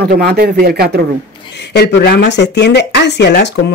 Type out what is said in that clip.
Nuestro comandante Fidel Castro Ruz. El programa se extiende hacia las comunidades.